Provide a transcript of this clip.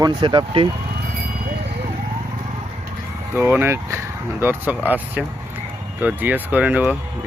কোন সেট আপটি। তো অনেক দর্শক আসছে, তো জিজ্ঞেস করে নেব।